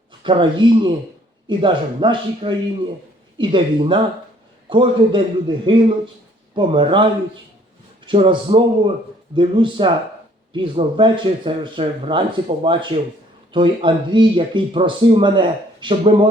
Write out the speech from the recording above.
В країні і навіть в нашій країні іде війна, кожен день люди гинуть, помирають. Вчора знову дивлюся пізно ввечері, це ще вранці побачив той Андрій, який просив мене, щоб ми